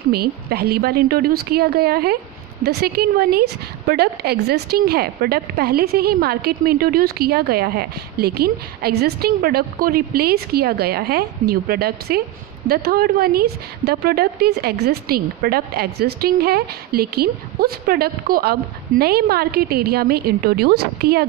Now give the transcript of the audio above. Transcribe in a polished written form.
में पहली बार इंट्रोड्यूस किया गया है। The second one is product existing है, प्रोडक्ट पहले से ही मार्केट में इंट्रोड्यूस किया गया है लेकिन एग्जिस्टिंग प्रोडक्ट को रिप्लेस किया गया है न्यू प्रोडक्ट से। The third one is the product is existing, product existing है लेकिन उस प्रोडक्ट को अब नए मार्केट एरिया में इंट्रोड्यूस किया।